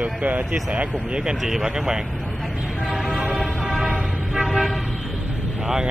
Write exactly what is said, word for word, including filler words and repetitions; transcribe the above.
Được chia sẻ cùng với các anh chị và các bạn. Đó.